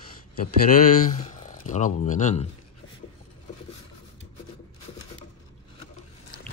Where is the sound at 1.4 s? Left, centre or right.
Left.